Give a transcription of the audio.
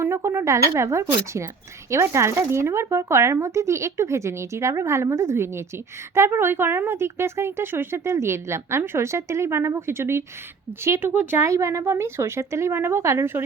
অন্য কোনো ডালের ব্যবহার করছি না। এবার ডালটা দিয়ে নেওয়ার পর কড়ার মধ্যে দিয়ে একটু ভেজে নিয়েছি, তারপরে ভালো মতো ধুয়ে নিয়েছি। তারপর ওই কড়ার মধ্যে বেশ খানিকটা সরিষার তেল দিয়ে দিলাম। আমি সরিষার তেলেই বানাবো খিচুড়ির, যেটুকু যাই বানাবো আমি সরিষার তেলেই বানাবো, কারণ।